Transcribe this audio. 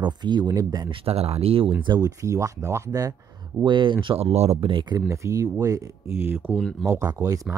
فيه ونبدأ نشتغل عليه ونزود فيه واحدة واحدة، وإن شاء الله ربنا يكرمنا فيه ويكون موقع كويس معانا.